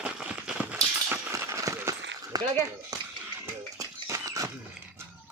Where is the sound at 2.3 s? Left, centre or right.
Right.